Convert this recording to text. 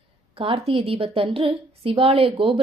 கார்த்திகை தீபத்தன்று சிவாலய கோபுர.